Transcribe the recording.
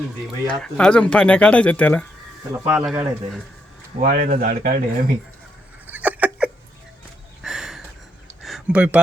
अजून पाण्या काढायच्या त्याला. त्याला पाला काढायचा आहे. वाळ्याला झाड काढले आम्ही. बाई.